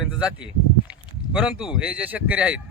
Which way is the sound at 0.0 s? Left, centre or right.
Centre.